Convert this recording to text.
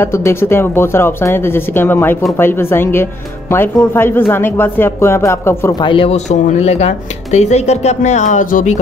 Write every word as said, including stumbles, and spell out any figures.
तो देख सकते हैं बहुत सारा ऑप्शन है। तो जैसे कि यहाँ पे my profile पे जाएंगे, my profile पे जाने के बाद से आपको यहाँ पे आपका प्रोफाइल है वो शो होने लगा। तो ऐसा ही करके अपने जो भी।